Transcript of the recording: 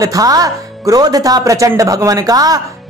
था, क्रोध था प्रचंड भगवान का।